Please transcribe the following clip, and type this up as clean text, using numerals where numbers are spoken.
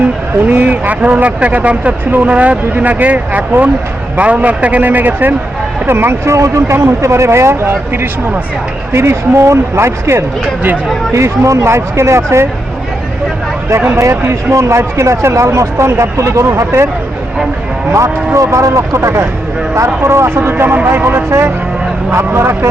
উনি 18 লাখ টাকা দাম চাচ্ছিল ওনারা 2 দিন আগে, এখন 12 লাখ টাকা নেমে গেছেন। এটা মাংস ওজন কেমন হতে পারে ভাইয়া? 30 মন আছে। 30 মন লাইফ স্কেল? জি। 30 মন লাইফ স্কেলে আছে। দেখেন ভাইয়া, 30 মন লাইফ স্কেল আছে লাল মস্তান গাবতলী গরুর হাটের, মাত্র 12 লক্ষ টাকায়। তারপরেও আসাদুজ্জামান ভাই বলেছে আপনারা।